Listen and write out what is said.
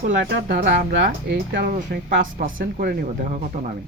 Calculator দ্বারা আমরা এই 13.5% করে নিব। দেখো কত নামে।